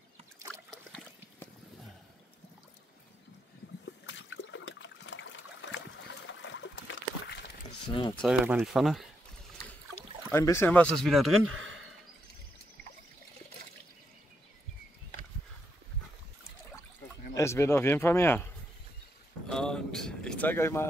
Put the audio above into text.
So, zeige ich euch mal die Pfanne. Ein bisschen was ist wieder drin. Es wird auf jeden Fall mehr. Und ich zeige euch mal.